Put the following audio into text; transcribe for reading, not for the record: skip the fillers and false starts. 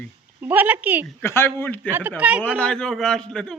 बोला की. काय बोलते आता? आता काय करू? बोलायजोगं असलं तर.